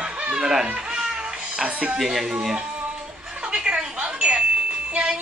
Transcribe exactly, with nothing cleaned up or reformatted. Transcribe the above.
Beneran. Asik dia nyanyinya. Tapi keren banget ya. Nyanyi.